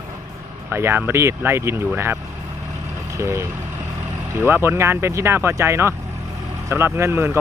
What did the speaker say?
พยายามรีดไล่ดินอยู่นะครับ โอเค ถือว่าผลงานเป็นที่น่าพอใจเนาะ สำหรับเงินหมื่นกว่า